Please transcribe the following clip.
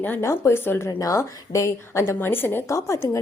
நான் போய் சொல்றேன்னா, டேய் அந்த மனுஷனை காப்பாத்துங்க.